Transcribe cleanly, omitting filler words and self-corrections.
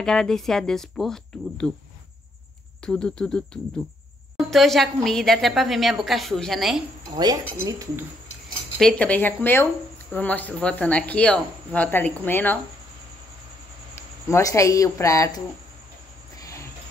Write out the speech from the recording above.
Agradecer a Deus por tudo. Tudo, tudo, tudo. Tô já comida, até pra ver minha boca suja, né? Olha, comi tudo. Pedro também já comeu. Vou mostrar, voltando aqui, ó. Volta ali comendo, ó. Mostra aí o prato.